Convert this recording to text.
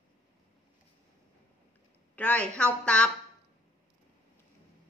Rồi, học tập.